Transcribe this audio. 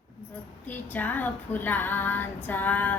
भक्तीच्या फुलांचा.